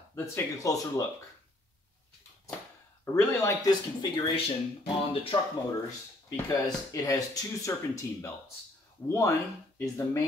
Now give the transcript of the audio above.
Let's take a closer look. I really like this configuration on the truck motors because it has two serpentine belts. One is the main